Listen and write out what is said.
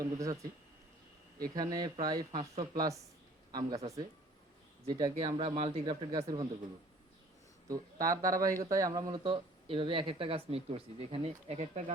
করতে চাচ্ছি। এখানে প্রায় 500 প্লাস আম গাছ আছে, যেটাকে আমরা মাল্টিগ্রাফটেড গাছে রূপান্তর করব। তো তার ধারাবাহিকতায় আমরা মূলত এভাবে এক একটা গাছ মেক করছি, যেখানে এক একটা গাছ।